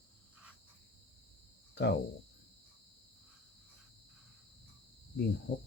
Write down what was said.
9 วิ่ง 6